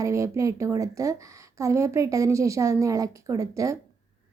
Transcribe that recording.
കറിവേപ്പില ഇട്ട് കൊടുത്ത്, കറിവേപ്പില ഇട്ടതിന് ശേഷം അതൊന്ന് ഇളക്കി കൊടുത്ത്.